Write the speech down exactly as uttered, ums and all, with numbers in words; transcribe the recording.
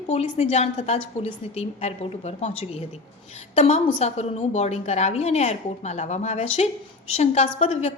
પોલીસને જાણ થતાં જ પોલીસની ટીમ એરપોર્ટ ઉપર પહોંચી ગઈ હતી. તમામ મુસાફરોનું બોર્ડિંગ કરાવી અને એરપોર્ટમાં લાવવામાં આવ્યા છે. શંકાસ્પદ વ્યક્તિ.